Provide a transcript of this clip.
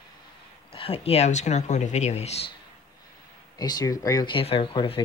Yeah, I was gonna record a video, Ace. Ace, are you okay if I record a video?